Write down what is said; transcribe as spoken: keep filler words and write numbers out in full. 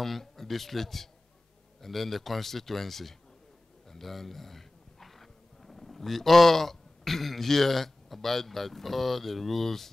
District and then the constituency. And then uh, we all here abide by all the rules.